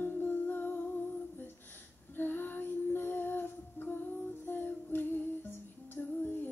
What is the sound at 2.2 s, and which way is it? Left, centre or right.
Female singing, left.